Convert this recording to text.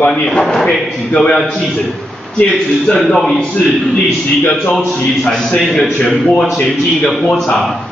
观念，OK，请各位要记着，介质振动一次，历时一个周期，产生一个全波，前进一个波长。